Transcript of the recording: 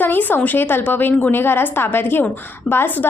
संशयित अल्पवयीन गुन्हेगारास ताब्यात घेऊन बाल सुधार.